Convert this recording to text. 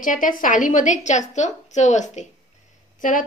त्या सालीमध्येच जास्त चव असते. चला.